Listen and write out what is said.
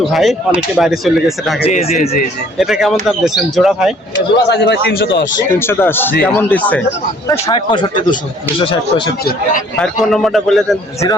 ভাই অনেকে বাইরে চলে গেছে ঢাকায়। জি জি জি জি। এটা কেমন দাম দিচ্ছেন জোড়া ভাই? জোড়া চাইছে ভাই 310। 310। কেমন দিচ্ছে? 60 65 200। 260 65। ভাইয়ের ফোন নম্বরটা বলে দেন। 0।